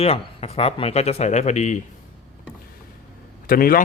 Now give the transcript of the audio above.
รื่องนะครับ มันก็จะใส่ได้พอดี จะมีร่อง